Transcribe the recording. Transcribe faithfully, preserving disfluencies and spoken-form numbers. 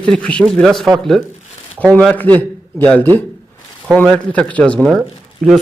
Elektrik fişimiz biraz farklı. Konvertli geldi. Konvertli takacağız buna. Biliyorsunuz.